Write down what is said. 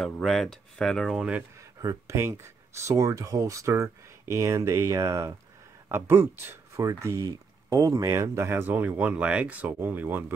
red feather on it, her pink sword holster, and a boot for the old man that has only one leg, so only one boot.